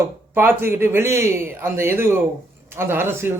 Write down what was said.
பார்த்துக்கிட்டு வெளியே அந்த எது அந்த அரசு.